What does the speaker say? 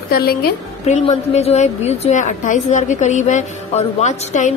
कर लेंगे। April month में जो है व्यूज जो है 28,000 के करीब है और वॉच टाइम।